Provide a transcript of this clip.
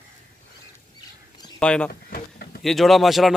ना ये जोड़ा माशाल्लाह।